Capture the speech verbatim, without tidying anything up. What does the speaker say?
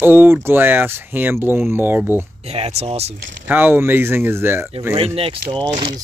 Old glass, hand-blown marble. Yeah, it's awesome. How amazing is that, man? They're right next to all these.